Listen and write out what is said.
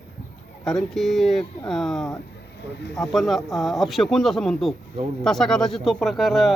कारण की आपण अपशकून जसं म्हणतो तसा कदाचित तो प्रकार.